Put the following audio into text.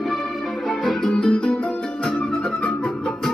(no speech)